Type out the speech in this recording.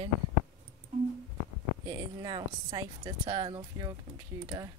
It is now safe to turn off your computer.